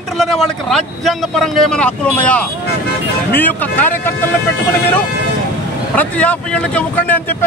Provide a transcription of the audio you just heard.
అనే వాళ్ళకి రాజ్యాంగ పరంగా ఏమైనా హక్కులు ఉన్నాయా? మీ యొక్క కార్యకర్తలను పెట్టుకుని మీరు ప్రతి 50 ఏళ్ళకి ఒకండి అని చెప్పి.